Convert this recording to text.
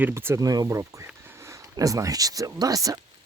Гербіцидною обробкою. Не знаю, чи це вдасться.